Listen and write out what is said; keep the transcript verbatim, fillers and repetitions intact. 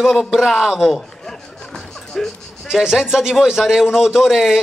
Proprio bravo. Cioè, senza di voi sarei un autore.